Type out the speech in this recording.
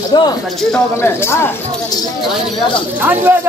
சத்தியலோகமே. நான்கு வேதம்.